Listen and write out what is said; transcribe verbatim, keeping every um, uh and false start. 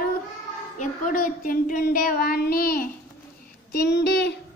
ఎప్పుడు తింటుండేవాణ్ణి. తిండి.